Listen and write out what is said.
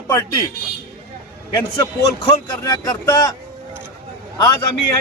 Party यांचं पोलखोल करण्याकरता आज आम्ही या.